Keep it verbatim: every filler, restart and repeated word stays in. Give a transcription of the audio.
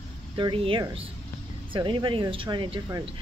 thirty years. So anybody who's trying a different